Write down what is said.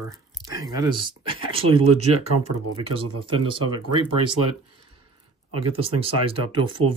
Dang, that is actually legit comfortable because of the thinness of it. Great bracelet. I'll get this thing sized up, do a full